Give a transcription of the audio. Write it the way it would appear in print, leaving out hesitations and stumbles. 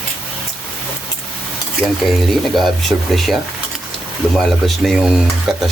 Yan, Kylie, nag-absorb na siya. Lumalabas na yung katas.